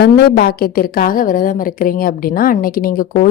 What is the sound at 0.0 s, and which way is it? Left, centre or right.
A woman's voice, left.